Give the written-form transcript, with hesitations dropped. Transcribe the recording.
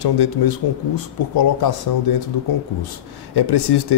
Estão dentro do mesmo concurso por colocação dentro do concurso. É preciso ter